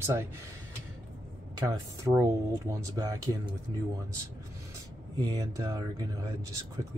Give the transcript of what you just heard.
I kind of throw old ones back in with new ones. And we're going to go ahead and just quickly